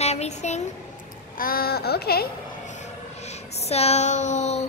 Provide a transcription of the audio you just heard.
Everything. Okay. So.